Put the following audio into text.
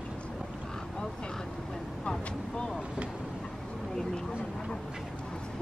Okay, but when the pot's full, Amy.